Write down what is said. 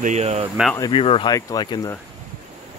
The mountain, have you ever hiked like in the